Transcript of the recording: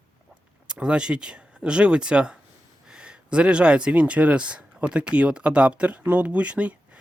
Значить, живиться, заряджається він через отакий от адаптер ноутбучний.